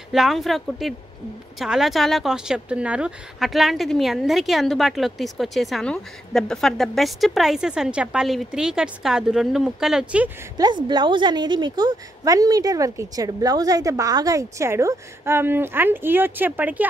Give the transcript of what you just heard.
Long frock కుట్టి చాలా చాలా కాస్ట్ చెప్తున్నారు. అట్లాంటిది మీ అందరికీ అందుబాటులోకి తీసుకొచ్చేసాను for the best prices అని చెప్పాలి. ఇవి 3 కట్స్ కాదు, 2 ముక్కలు వచ్చి ప్లస్ బ్లౌజ్ అనేది మీకు 1 మీటర్ వరకు ఇచ్చాడు. బ్లౌజ్ అయితే బాగా ఇచ్చాడు. అండ్ ఇది వచ్చేప్పటికి